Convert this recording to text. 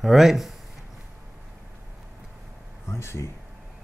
All right. I see.